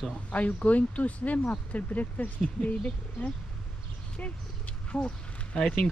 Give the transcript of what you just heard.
Are you going to swim after breakfast, baby? Huh? Okay. Who? I think.